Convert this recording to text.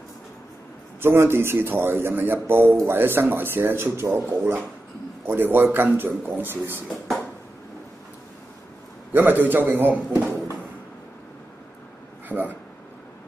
中央電視台、人民日報或者新華社出咗稿啦，我哋可以跟進講少少，因為對周永康唔公道，係嘛？